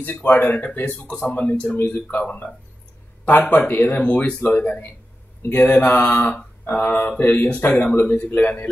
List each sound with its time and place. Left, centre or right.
0.0 s speech: left
1.8 s mantra: left
2.0 s speech: left
4.0 s speech: centre
5.4 s mantra: left
6.6 s speech: left